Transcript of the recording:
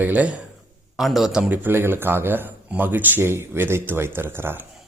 ஆண்டவர் தம்முடைய பிள்ளைகளுக்காக மகிழ்ச்சியை விதைத்து வைத்திருக்கிறார்.